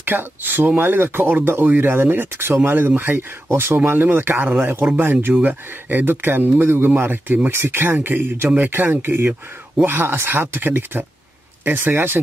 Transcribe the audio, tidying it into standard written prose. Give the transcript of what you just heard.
Soomaalida ka orda oo yidhaahda naga tag Soomaalida maxay, oo soomaalinimada ka carara ee qurbahan jooga, ee dadkan madowga maaragtay, Mexicaanka iyo Jameykaanka iyo waxaa asxaabta ka dhigta ee 90.